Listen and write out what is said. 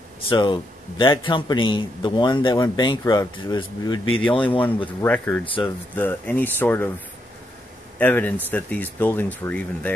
So that company, the one that went bankrupt, would be the only one with records of any sort of evidence that these buildings were even there.